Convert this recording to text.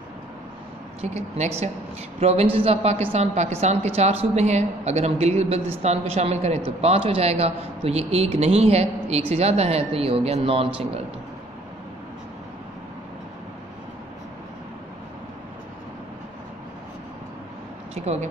ठीक है, नेक्स्ट है प्रोविंसेस ऑफ पाकिस्तान। पाकिस्तान के 4 सूबे हैं, अगर हम गिलगित बल्तिस्तान को शामिल करें तो 5 हो जाएगा, तो ये एक नहीं है, एक से ज़्यादा है, तो ये हो गया नॉन सिंगलटन। ठीक हो गया।